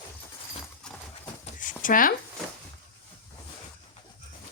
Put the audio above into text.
Ще.